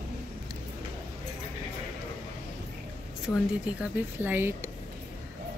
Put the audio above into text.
सोन दीदी का भी फ्लाइट।